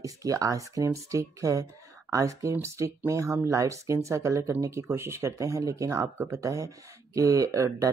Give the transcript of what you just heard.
इसकी ice cream stick है। Ice cream stick में हम लाइट स्किन सा कलर करने की कोशिश करते हैं, लेकिन आपको पता है कि।